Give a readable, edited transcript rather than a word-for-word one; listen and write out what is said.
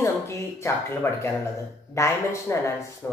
നമുക്ക് ഈ ചാപ്റ്ററിൽ പഠിക്കാനുള്ളത് ഡയമെൻഷൻ അനാലിസിസ് എന്ന്.